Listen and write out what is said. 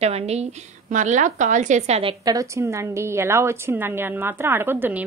అండి. మరలా కాల్ చేసి అది ఎక్కడొచ్చిందండి, ఎలా వచ్చిందండి అని మాత్రం అడగొద్దు. నేను.